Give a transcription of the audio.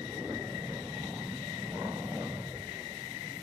(no speech)